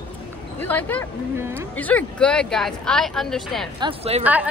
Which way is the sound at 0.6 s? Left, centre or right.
Centre.